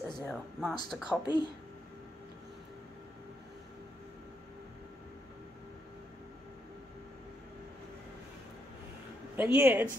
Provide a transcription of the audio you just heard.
As our master copy. But yeah, it's